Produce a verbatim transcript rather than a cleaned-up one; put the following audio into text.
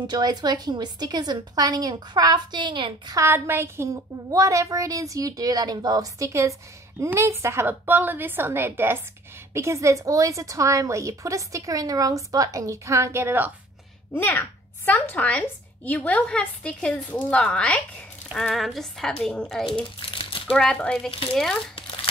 Enjoys working with stickers and planning and crafting and card making, whatever it is you do that involves stickers, needs to have a bottle of this on their desk, because there's always a time where you put a sticker in the wrong spot and you can't get it off. Now, sometimes you will have stickers like, I'm um, just having a grab over here.